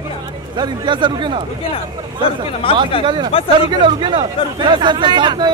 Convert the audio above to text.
Sir Imtiaz sir रुके ना, रुके ना सर, मास्क निकालिए ना सर, रुके ना, रुके ना sir, sir sir साथ में।